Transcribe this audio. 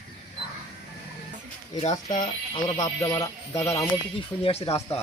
এই রাস্তা আমরা বাপ দাদার আমল থেকেই শুনে আসছি রাস্তা।